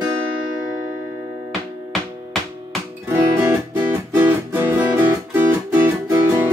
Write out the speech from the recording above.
(no speech)